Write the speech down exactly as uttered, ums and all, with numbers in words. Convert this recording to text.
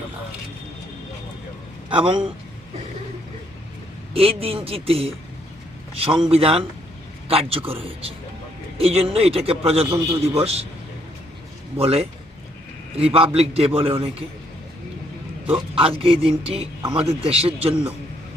না। এবং এই দিনটিতে সংবিধান কার্যকর হয়েছে, এই জন্য এটাকে প্রজাতন্ত্র দিবস বলে, রিপাবলিক ডে বলে অনেকে। তো আজকে এই দিনটি আমাদের দেশের জন্য।